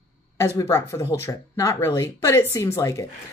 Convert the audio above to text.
as we brought for the whole trip. Not really, but it seems like it.